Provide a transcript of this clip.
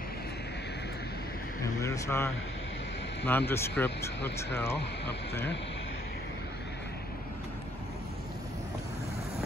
And there's our nondescript hotel up there.